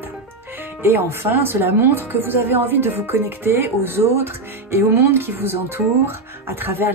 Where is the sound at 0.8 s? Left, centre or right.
Right.